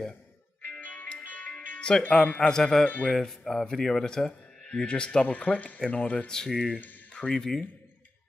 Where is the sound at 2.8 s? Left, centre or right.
Left.